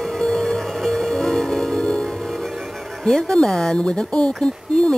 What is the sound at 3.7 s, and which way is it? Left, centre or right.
Speech, centre.